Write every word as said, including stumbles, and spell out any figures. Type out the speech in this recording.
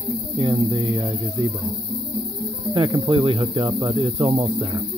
in the uh, gazebo. It's not completely hooked up, but it's almost there.